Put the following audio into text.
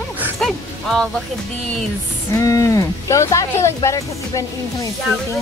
Good. Oh, look at these. Those actually look better because we've been eating so many sweet things.